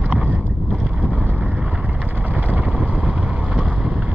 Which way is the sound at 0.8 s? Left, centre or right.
Right.